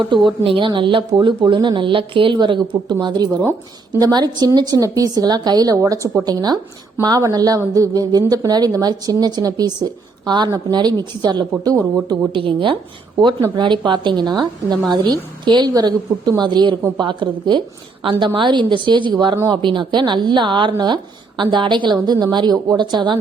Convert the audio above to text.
ஓட்டுனீங்கன்னா நல்லா பொழு பொழுன்னு நல்லா கேழ்வரகு புட்டு மாதிரி வரும். இந்த மாதிரி சின்ன சின்ன பீஸுகளாக கையில் உடச்சி போட்டிங்கன்னா மாவை நல்லா வந்து வெந்த பின்னாடி இந்த மாதிரி சின்ன சின்ன பீஸு ஆறின பின்னாடி மிக்சி ஜாரில் போட்டு ஒரு ஓட்டு ஓட்டிக்கங்க. ஓட்டின பின்னாடி பார்த்தீங்கன்னா இந்த மாதிரி கேழ்வரகு புட்டு மாதிரியே இருக்கும் பார்க்குறதுக்கு. அந்த மாதிரி இந்த ஸ்டேஜுக்கு வரணும் அப்படின்னாக்க நல்லா ஆறின அந்த அடைகளை வந்து இந்த மாதிரி உடைச்சாதான்.